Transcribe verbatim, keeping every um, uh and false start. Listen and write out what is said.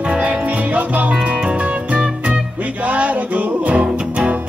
Hand me your phone. We gotta go home.